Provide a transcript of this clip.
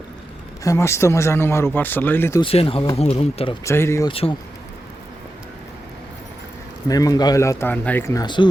મસ્ત મજાનું મારું પાર્સલ લઈ લીધું છે ને હવે હું રૂમ તરફ જઈ રહ્યો છું. મેં મંગાવેલા હતા નાઇકના શૂઝ.